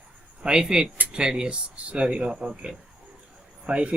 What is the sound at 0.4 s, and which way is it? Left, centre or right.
Speech, centre.